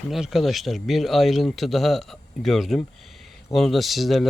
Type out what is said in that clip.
Şimdi arkadaşlar bir ayrıntı daha gördüm. Onu da sizlerle